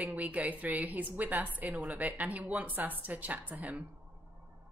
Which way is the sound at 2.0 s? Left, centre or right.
Right.